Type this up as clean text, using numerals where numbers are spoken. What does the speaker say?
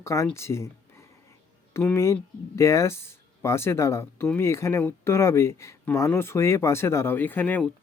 কাঁদছে, তুমি ড্যাশ পাশে দাঁড়াও। তুমি এখানে উত্তর হবে মানুষ হয়ে পাশে দাঁড়াও। এখানে।